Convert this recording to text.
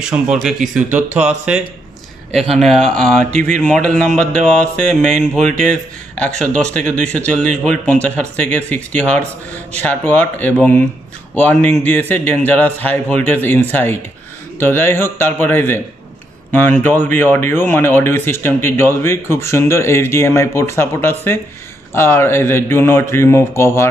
সম্পর্কে কিছু তথ্য আছে। এখানে টিভির মডেল নাম্বার দেওয়া আছে, মেইন ভোল্টেজ 110 থেকে 240 ভোল্ট, 50 হার্টজ থেকে 60 হার্টজ, 60 ওয়াট এবং ওয়ার্নিং দিয়েছে dangerous high voltage inside. তো যাই হোক, তারপরে এই যে ডলবি অডিও, মানে অডিও সিস্টেমটি ডলবি, খুব সুন্দর, HDMI port support আছে। আর এই যে do not remove cover.